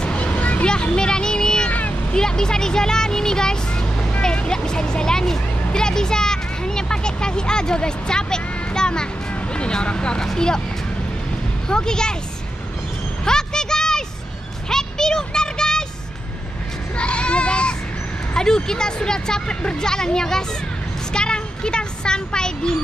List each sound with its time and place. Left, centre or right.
0.0 s a sound: left
0.9 s music: centre
1.7 s a sound: left
2.1 s speech: centre
4.2 s vehicle: centre
10.2 s speech: centre
11.7 s speech: centre
13.2 s a sound: centre
16.9 s child singing: left
18.3 s speech: centre